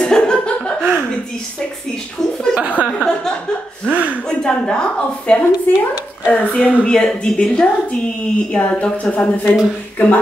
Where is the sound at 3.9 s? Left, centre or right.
Right.